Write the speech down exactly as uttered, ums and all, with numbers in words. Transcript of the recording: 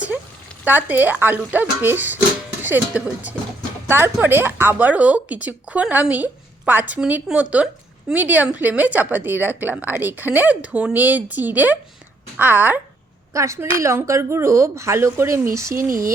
তাতে আলুটা বেশ সেদ্ধ হচ্ছে। তারপরে আবারও কিছুক্ষণ আমি পাঁচ মিনিট মতন মিডিয়াম ফ্লেমে চাপা দিয়ে রাখলাম। আর এখানে ধনে জিরে আর কাশ্মীরি লঙ্কার গুঁড়ো ভালো করে মিশিয়ে নিয়ে।